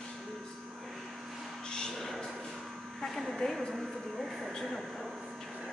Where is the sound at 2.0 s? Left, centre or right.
Centre.